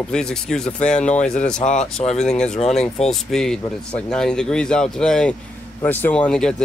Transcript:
Please excuse the fan noise. It is hot, so everything is running full speed, but it's like 90 degrees out today. But I still wanted to get